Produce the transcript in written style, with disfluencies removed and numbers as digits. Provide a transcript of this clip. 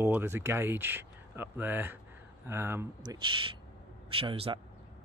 There's a gauge up there which shows that.